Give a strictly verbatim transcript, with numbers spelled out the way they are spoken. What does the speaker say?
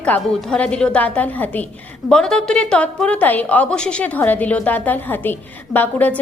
কাবু, ধরা দিল দাঁতাল হাতি। বন দপ্তরের তৎপরতায় অবশেষে ধরা দিল দাঁতাল হাতি। বাঁকুড়া।